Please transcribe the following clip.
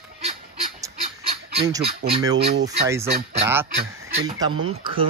Gente, o meu fazão prata, ele tá mancando.